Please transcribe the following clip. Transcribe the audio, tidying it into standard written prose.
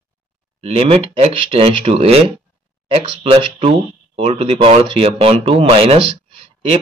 Limit x tends to a x plus 2 whole to the power 3 upon 2 minus a।